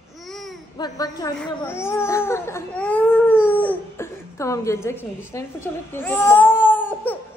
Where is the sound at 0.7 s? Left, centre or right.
Centre.